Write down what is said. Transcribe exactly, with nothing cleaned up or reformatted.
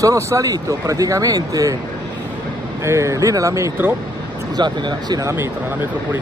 Sono salito praticamente eh, lì nella metro, scusate, nella, sì, nella metro, nella metropolitana.